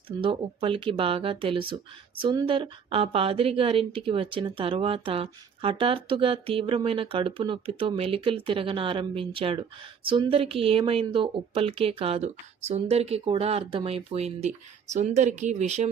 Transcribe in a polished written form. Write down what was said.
ఉప్పల్కి బాగా తెలుసు. సుందర్ ఆ పాదిరిగారింటికి వచ్చిన తరువాత హఠాత్తుగా తీవ్రమైన కడుపు నొప్పితో మెలికలు తిరగనారంభించాడు. సుందర్కి ఏమైందో ఉప్పల్కే కాదు, సుందర్కి కూడా అర్థమైపోయింది. సుందర్కి విషం.